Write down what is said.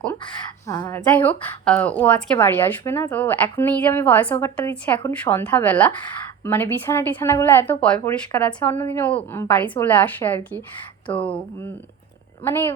যাই হোক, ও আজকে বাড়ি আসবে না, তো এখন এই যে আমি ভয়েস ওভারটা দিচ্ছি এখন সন্ধ্যাবেলা, মানে বিছানা টিছানাগুলো এত পরিষ্কার আছে, অন্যদিনে ও বাড়ি চলে আসে আর কি। তো মানে।